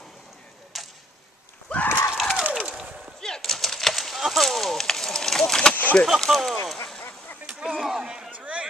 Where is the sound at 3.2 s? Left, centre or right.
Centre.